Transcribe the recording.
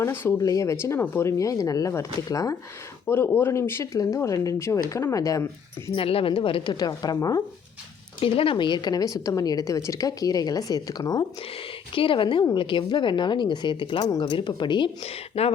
சூட்லேயே வச்சு நம்ம பொறுமையாக இதை நல்லா வறுத்துக்கலாம். ஒரு நிமிஷத்துலேருந்து ஒரு 2 நிமிஷம் வரைக்கும் நம்ம அதை நல்லா வந்து வறுத்துட்டோம். அப்புறமா இதில் நம்ம ஏற்கனவே சுத்தம் பண்ணி எடுத்து வச்சுருக்க கீரைகளை சேர்த்துக்கணும். கீரை வந்து உங்களுக்கு எவ்வளோ வேணாலும் நீங்கள் சேர்த்துக்கலாம், உங்கள் விருப்பப்படி. நான்